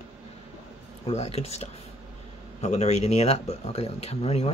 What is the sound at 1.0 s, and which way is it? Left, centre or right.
Speech, left.